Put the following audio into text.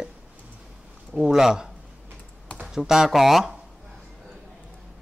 UL. Chúng ta có.